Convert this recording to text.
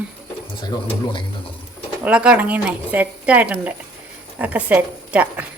ഉള്ളൊക്കെ ഉണങ്ങിന്നേ, സെറ്റായിട്ടുണ്ട്. ഒക്കെ സെറ്റാ.